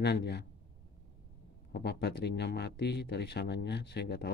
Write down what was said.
Ya, apa baterainya mati dari sananya saya nggak tahu.